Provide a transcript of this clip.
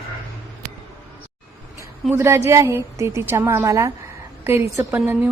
मुद्रा जी आहे ते तिच्या मामाला कैरीचं पन्न नेऊन.